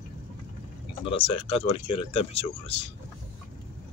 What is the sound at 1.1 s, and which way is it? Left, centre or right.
Speech, left.